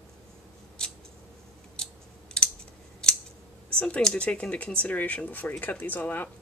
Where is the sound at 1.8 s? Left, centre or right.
Centre.